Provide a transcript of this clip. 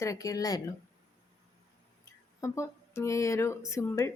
ഇത്രയൊക്കെ ഉള്ളായിരുന്നു. അപ്പോൾ ഈ ഒരു സിമ്പിൾ.